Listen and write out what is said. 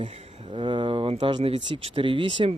Вантажний відсік 4,8.